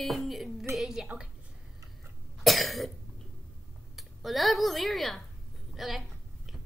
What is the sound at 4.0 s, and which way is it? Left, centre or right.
A woman's voice, centre.